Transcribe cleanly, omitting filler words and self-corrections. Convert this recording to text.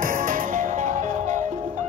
(no speech)